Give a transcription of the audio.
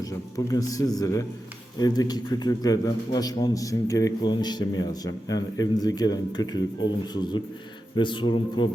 Bugün sizlere evdeki kötülüklerden ulaşmanız için gerekli olan işlemi yazacağım. Yani evinize gelen kötülük, olumsuzluk ve sorun, problem.